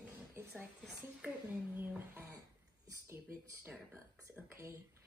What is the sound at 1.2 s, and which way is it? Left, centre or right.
Speech, centre.